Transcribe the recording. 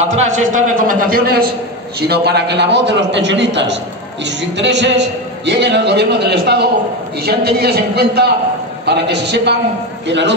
Atrás estas recomendaciones, sino para que la voz de los pensionistas y sus intereses lleguen al gobierno del Estado y sean tenidas en cuenta para que se sepan que la lucha.